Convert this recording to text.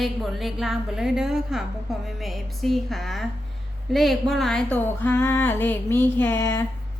เลขบนเลขล่างไปเลยเด้อค่ะพ่อพ่อแม่แม่ FC ค่ะ เลขบ่หลายโตค่ะ เลขมีแค่